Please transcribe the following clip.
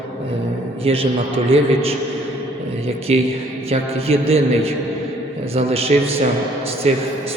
Єжи Матулевич, який як єдиний залишився з цих